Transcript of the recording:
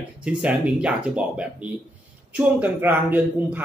สินแสหมิงอยากจะบอกแบบนี้ ช่วงกลางๆเดือนกุมภา